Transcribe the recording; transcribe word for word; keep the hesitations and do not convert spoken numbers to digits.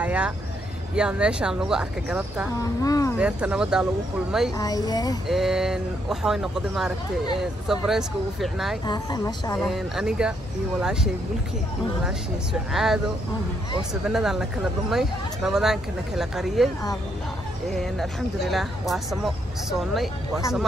Yaa meeshaan lagu arkay galabta beerta nabaddaa lagu kulmay. Waxay noqday maaragtay safareyska ugu fiicnaay. Maasha Allah. Aniga iyo walaashay Bulki iyo walaashay Sucaado oo sabanadan la kala dhumay, Ramadaankana kala qariyey. Alxamdulilah, waa samo soonnay, waa samo.